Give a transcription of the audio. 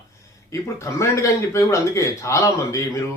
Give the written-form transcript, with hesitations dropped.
ఇప్పుడు కంబైన్డ్గా అని చెప్పేది కూడా అందుకే చాలా మంది మీరు.